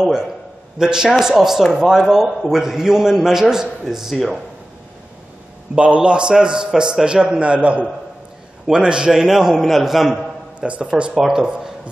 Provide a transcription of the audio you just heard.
Nowhere. The chance of survival with human measures is zero. But Allah says, فَاسْتَجَبْنَا لَهُ وَنَجَّيْنَاهُ مِنَ الْغَمِّ. That's the first part of